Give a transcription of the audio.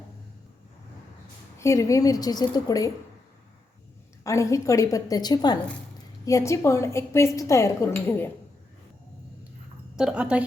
हिरवी मिरचीचे तुकडे आणि ही कढीपत्त्याची पानं, याची पण एक पेस्ट तयार करून घेऊया. तर आता.